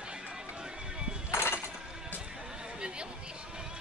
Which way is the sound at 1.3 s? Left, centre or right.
Left.